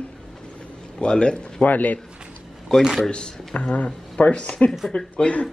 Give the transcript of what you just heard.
Wallet? Wallet. Coin purse. Ah, purse. Coin.